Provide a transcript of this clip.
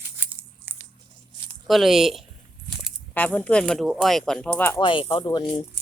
ก็เลย พาเพื่อนๆมาดูอ้อยก่อนเพราะว่าอ้อยเขาโดน